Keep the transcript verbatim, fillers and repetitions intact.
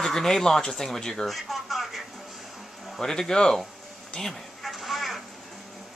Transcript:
The grenade launcher thingamajigger. Where did it go? Damn it.